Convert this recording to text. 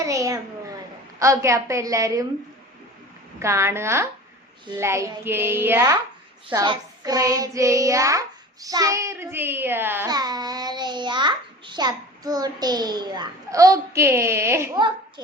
ചെയ്യാൻ പോവാണ്. ഓക്കെ, അപ്പൊ എല്ലാരും കാണുക, ലൈക്ക് ചെയ്യുക, സബ്സ്ക്രൈബ് ചെയ്യുക, ഷെയർ ചെയ്യുക. ഷെയർ ചെയ്യുക, സപ്പോർട്ട് ചെയ്യുക. ഓക്കെ. ഓക്കെ.